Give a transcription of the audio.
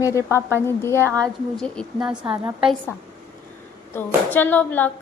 मेरे पापा ने दिया आज मुझे इतना सारा पैसा। तो चलो ब्लॉग।